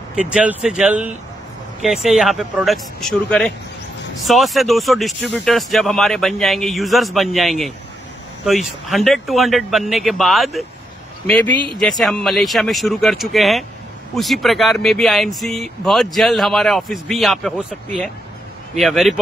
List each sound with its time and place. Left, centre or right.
0.1 s speech: centre
11.5 s speech: centre
11.8 s speech: centre